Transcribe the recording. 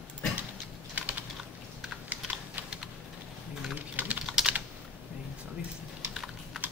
Main API, main service.